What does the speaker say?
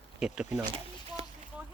เห็ดเด้อพี่น้อง